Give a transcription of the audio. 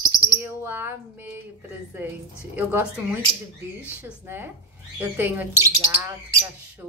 Eu amei o presente. Eu gosto muito de bichos, né? Eu tenho aqui gato, cachorro.